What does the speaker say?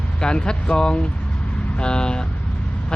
การคัดกรอง